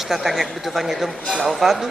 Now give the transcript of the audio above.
Warsztatach jak budowanie domków dla owadów.